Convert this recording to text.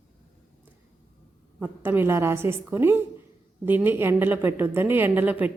మొత్తం ఇలా రాసేసుకొని దీన్ని ఎండలో పెట్టొద్దండి. ఎండలో.